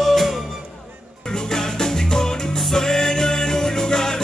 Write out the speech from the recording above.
Lugar y con un sueño en un lugar.